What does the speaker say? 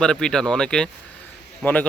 একবারে পিটানো। অনেকে মনে।